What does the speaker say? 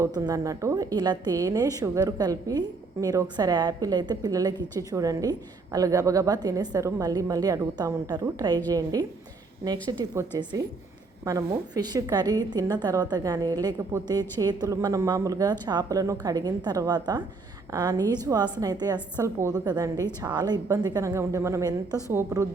అవుతుంది అన్నట్టు. ఇలా తేనె షుగర్ కలిపి మీరు ఒకసారి యాపిల్ అయితే పిల్లలకి ఇచ్చి చూడండి, వాళ్ళు గబగబా తినేస్తారు, మళ్ళీ మళ్ళీ అడుగుతూ ఉంటారు. ట్రై చేయండి. నెక్స్ట్ టిప్ వచ్చేసి మనము ఫిష్ కర్రీ తిన్న తర్వాత కానీ లేకపోతే చేతులు మనం మామూలుగా చేపలను కడిగిన తర్వాత నీచు వాసన అయితే అస్సలు పోదు కదండి. చాలా ఇబ్బందికరంగా ఉండే మనం ఎంత సోపు.